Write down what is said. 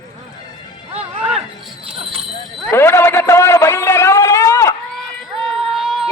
మూడవ జత వారు బయలుదేరావాలి.